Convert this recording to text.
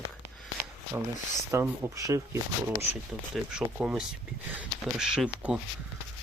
Але стан обшивки хороший, тобто якщо комусь перешивку.